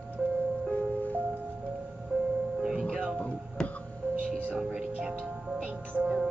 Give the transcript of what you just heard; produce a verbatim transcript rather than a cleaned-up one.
There you go. Boat. She's already, Captain. Thanks, Billy.